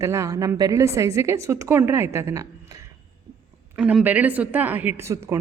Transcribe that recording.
ನಮ್ಮ ಬೆರಳು ಸೈಜಿಗೆ ಸುತ್ತಕೊಂಡ್ರೆ ಆಯ್ತು. ಅದನ್ನು ನಮ್ಮ ಬೆರಳು ಸುತ್ತ ಆ ಹಿಟ್ಟು ಸುತ್ಕೊಂಡು.